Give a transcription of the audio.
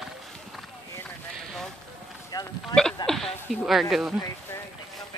You are goon.